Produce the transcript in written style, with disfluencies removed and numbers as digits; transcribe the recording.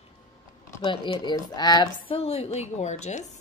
But it is absolutely gorgeous.